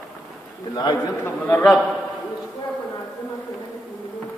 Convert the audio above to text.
اللي عايز يطلب من الرب. نشكرك ونعظمك يا ملك الملوك.